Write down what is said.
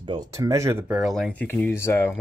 Built. To measure the barrel length, you can use